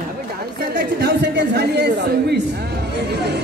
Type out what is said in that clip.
संघाची धावसंख्या झाली आहे 26.